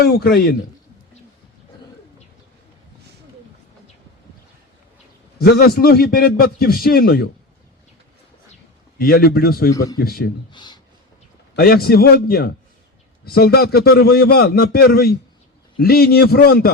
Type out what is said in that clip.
України. За заслуги перед батьківщиною. І я люблю свою батьківщину. А як сегодня солдат, который воевал на первой линии фронта,